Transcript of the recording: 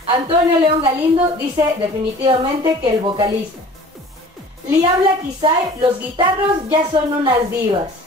Antonio León Galindo dice definitivamente que el vocalista. Liabla Quizay, los guitarros ya son unas divas.